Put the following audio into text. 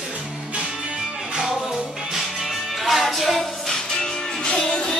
Although I just can't.